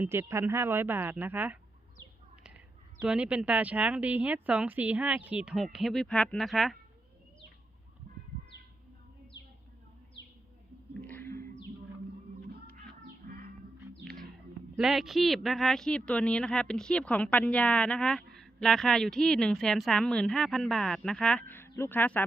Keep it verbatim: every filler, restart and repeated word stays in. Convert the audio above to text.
เจ็ดพันห้าร้อย บาทนะคะ ตัวนี้เป็นตาช้าง ดี เอช สองสี่ห้าขีดหก Heavy Plus นะคะ และคีบนะคะ คีบตัวนี้นะคะ เป็นคีบของปัญญานะคะ ราคาอยู่ที่ หนึ่งแสนสามหมื่นห้าพัน บาทนะคะ ลูกค้าสา